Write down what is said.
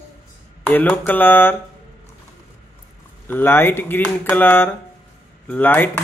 Yellow colour, light green colour, light.